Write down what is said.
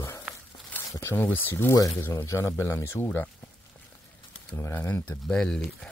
Facciamo questi due che sono già una bella misura, sono veramente belli.